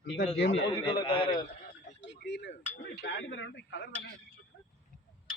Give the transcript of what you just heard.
అంతా గేమ్.